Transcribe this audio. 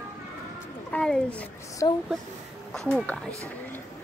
That is so cool, guys.